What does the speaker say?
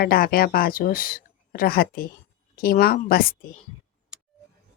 डाव्या बाजूस राहते किंवा बसते.